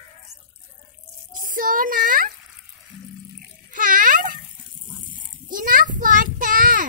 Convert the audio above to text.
Sona had enough water.